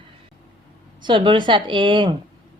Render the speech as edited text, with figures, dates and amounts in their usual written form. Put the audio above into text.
ส่วนบริษัทเอง